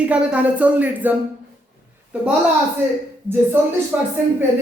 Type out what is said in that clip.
ঠিক হবে তাহলে 40 জন। তো বলা আছে যে 40% পেলে।